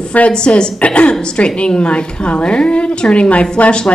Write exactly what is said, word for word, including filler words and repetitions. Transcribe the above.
Fred says, straightening my collar, turning my flashlight.